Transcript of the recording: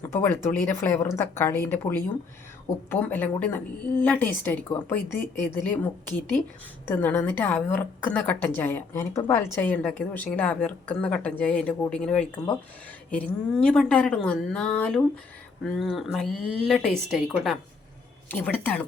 അപ്പോൾ വെളുത്തുള്ളിയുടെ ഫ്ലേവറും തക്കാളീന്റെ പുളിയും ഉപ്പും എല്ലാം കൂടി നല്ല ടേസ്റ്റായിരിക്കും. അപ്പോൾ ഇതിൽ മുക്കിയിട്ട് തിന്നണം. എന്നിട്ട് ആവി ഉറക്കുന്ന കട്ടൻ ചായ, ഞാനിപ്പോൾ പാൽ ചായ ഉണ്ടാക്കിയത്, പക്ഷേങ്കിൽ ആവി ഉറക്കുന്ന കട്ടൻ ചായ അതിന്റെ കൂടെ ഇങ്ങനെ കഴിക്കുമ്പോൾ എരിഞ്ഞ് പണ്ടാരടങ്ങും, എന്നാലും നല്ല ടേസ്റ്റായിരിക്കും കേട്ടോ. ഇവിടെ.